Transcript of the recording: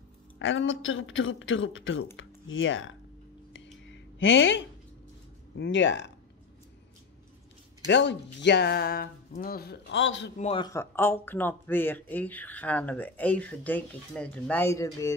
Allemaal troep, troep, troep, troep. Ja. Hé? Ja. Wel ja. Als het morgen al knap weer is, gaan we even, denk ik, met de meiden weer.